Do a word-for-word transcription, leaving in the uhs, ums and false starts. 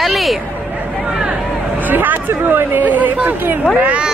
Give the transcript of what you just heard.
Ellie. She had to ruin it. Freaking bad.